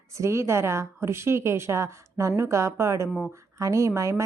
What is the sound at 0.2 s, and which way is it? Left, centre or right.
A woman's voice, right.